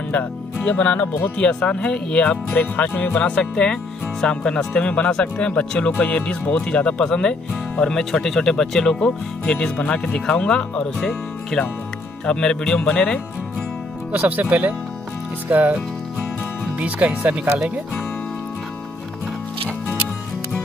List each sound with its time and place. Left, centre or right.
0.1 s speech: left
1.4 s speech: centre
2.5 s speech: left
3.5 s speech: centre
14.1 s speech: right